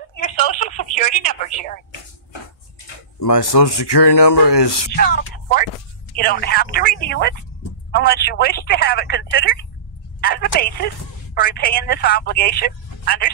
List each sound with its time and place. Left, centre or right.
0.1 s a woman's voice: centre
3.2 s speech: left
4.9 s speech: centre